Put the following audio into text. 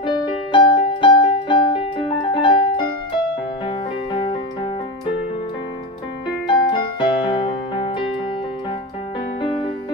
(no speech)